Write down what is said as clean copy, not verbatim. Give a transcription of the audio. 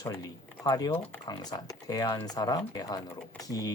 천리, 화려, 강산, 대한 사람, 대한으로.